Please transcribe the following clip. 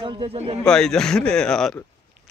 भाई जा रहे हैं यार।